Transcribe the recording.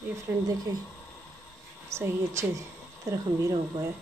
ये फ्रेंड देखें, सही अच्छे तरह खमीरा हुआ है।